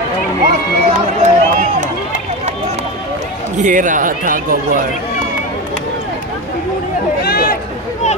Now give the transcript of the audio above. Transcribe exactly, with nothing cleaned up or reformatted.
ये रहा था गोबर।